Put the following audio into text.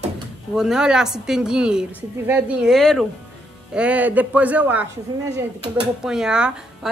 Vou nem olhar se tem dinheiro. Se tiver dinheiro, depois eu acho, viu, minha gente? Quando eu vou apanhar,